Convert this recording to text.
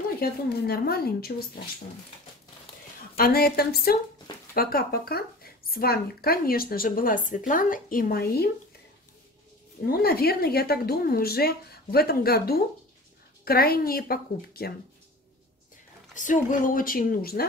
Ну, я думаю, нормально, ничего страшного. А на этом все. Пока-пока. С вами, конечно же, была Светлана и мои, ну, наверное, я так думаю, уже в этом году крайние покупки. Все было очень нужно.